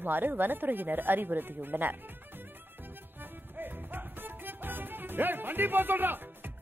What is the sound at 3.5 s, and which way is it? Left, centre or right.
Music, right.